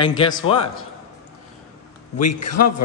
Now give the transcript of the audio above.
And guess what? We cover.